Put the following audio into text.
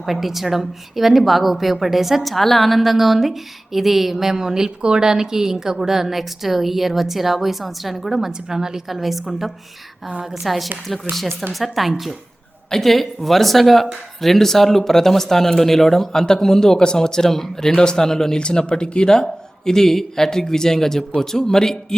పెట్టించడం ఇవన్నీ బాగా ఉపయోగపడ్డాయి సార్. చాలా ఆనందంగా ఉంది. ఇది మేము నిలుపుకోవడానికి ఇంకా కూడా నెక్స్ట్ ఇయర్ వచ్చే రాబోయే సంవత్సరానికి కూడా మంచి ప్రణాళికలు వేసుకుంటాం. శాయశక్తులు కృషి చేస్తాం sir. Thank you. అయితే వరుసగా రెండుసార్లు ప్రథమ స్థానంలో నిలవడం, అంతకుముందు ఒక సంవత్సరం రెండవ స్థానంలో నిలిచినప్పటికీ కూడా ఇది హ్యాట్రిక్ విజయంగా చెప్పుకోవచ్చు. మరి.